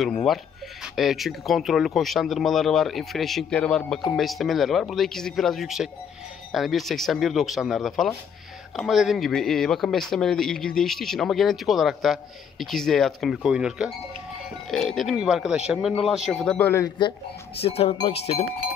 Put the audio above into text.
Durumu var. Çünkü kontrollü koçlandırmaları var, flashingleri var, bakım beslemeleri var. Burada ikizlik biraz yüksek. Yani 1.80-1.90'larda falan. Ama dediğim gibi bakım beslemeyle de ilgili değiştiği için ama genetik olarak da ikizliğe yatkın bir koyun ırkı. Dediğim gibi arkadaşlar, Merino Landschaf'ı da böylelikle size tanıtmak istedim.